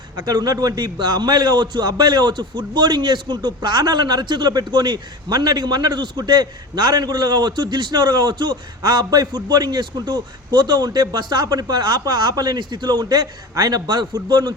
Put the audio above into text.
అక్కడ ఉన్నటువంటి అమ్మాయిలు కావచ్చు, అబ్బాయిలు కావచ్చు, ఫుట్ బోర్డింగ్ చేసుకుంటూ ప్రాణాలను అరచేతిలో పెట్టుకొని మన్నటికి మన్నటి చూసుకుంటే నారాయణగూడలో కావచ్చు, దిల్సుఖ్నగర్ కావచ్చు, ఆ అబ్బాయి ఫుట్ బోర్డింగ్ చేసుకుంటూ పోతూ ఉంటే బస్సు ఆపలేని స్థితిలో ఉంటే ఆయన ఫుట్బోర్డ్ నుంచి.